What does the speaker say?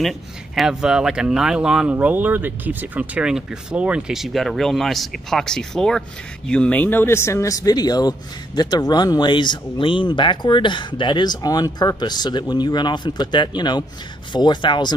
Have like a nylon roller that keeps it from tearing up your floor in case you've got a real nice epoxy floor. You may notice in this video that the runways lean backward. That is on purpose so that when you run off and put that, you know, 4,000